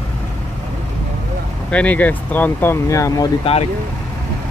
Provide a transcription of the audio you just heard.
Oke nih guys, trontonnya mau ditarik.